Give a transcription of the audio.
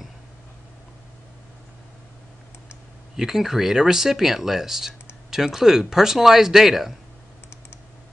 You can create a recipient list to include personalized data.